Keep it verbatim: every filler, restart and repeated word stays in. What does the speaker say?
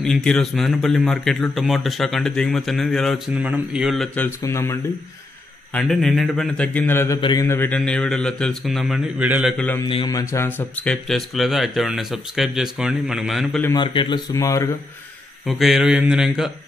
ఇంక ఈరోజు మదనపల్లి మార్కెట్లో టొమాటో స్టాక్ అంటే దిగుమతి అనేది ఎలా వచ్చింది మనం ఈ వీడియోలో తెలుసుకుందామండి. అంటే నిన్నటి పైన తగ్గిందా లేదా పెరిగిందా వీటిని ఈ వీడియోలో తెలుసుకుందామండి. వీడియోలో ఎక్కడ ఇంకా మన ఛానల్ సబ్స్క్రైబ్ చేసుకోలేదా అయితే వెంటనే సబ్స్క్రైబ్ చేసుకోండి. మనకు మదనపల్లి మార్కెట్లో సుమారుగా ఒక ఇరవై ఎనిమిది ఇంకా.